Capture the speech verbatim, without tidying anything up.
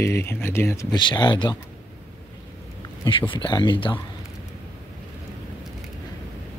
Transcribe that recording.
في مدينة بوسعادة. نشوف الأعمدة.